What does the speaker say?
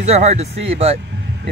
These are hard to see, but